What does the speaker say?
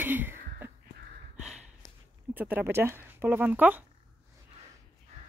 I co teraz będzie? Polowanko?